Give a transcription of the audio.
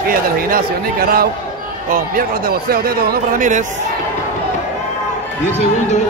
Aquí del gimnasio Nicaragua con miércoles de boxeo de Don Onofre Ramírez. 10 segundos.